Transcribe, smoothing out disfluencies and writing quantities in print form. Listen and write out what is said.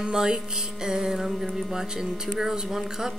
Mike, and I'm gonna be watching Two Girls, One Cup.